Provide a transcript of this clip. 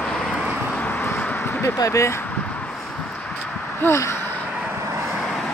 Bit by bit.